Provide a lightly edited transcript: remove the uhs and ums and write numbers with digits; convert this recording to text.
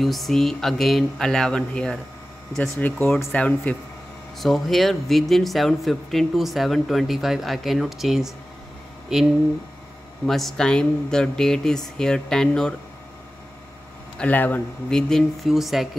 You see again 11 here. Just record 7:50. So here within 7:15 to 7:25 I cannot change in much time. The date is here 10 or 11. Within few seconds.